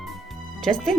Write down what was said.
Частина.